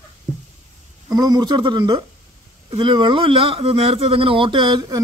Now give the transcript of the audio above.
നമ്മൾ മുറിച്ചെടുത്തിട്ടുണ്ട്. ഇതിൽ വെള്ളമില്ല. ഇത് നേരത്തെ ഇതെങ്ങനെ ഓട്ടയായ.